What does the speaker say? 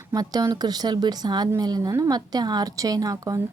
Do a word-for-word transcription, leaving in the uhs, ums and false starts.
ಮತ್ತೆ ಒಂದು crystal beads ಆದಮೇಲೆ ನಾನು ಮತ್ತೆ ಆರು ಚೈನ್ ಹಾಕೊಂಡು.